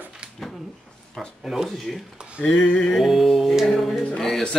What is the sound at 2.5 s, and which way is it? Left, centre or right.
Speech, centre.